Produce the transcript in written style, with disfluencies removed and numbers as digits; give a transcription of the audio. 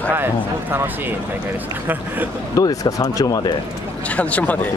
はい、すごく楽しい大会でした。どうですか、山頂まで。山頂まで。